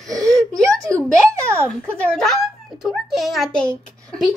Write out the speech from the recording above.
Mewtwo bit them because they were twerking, I think.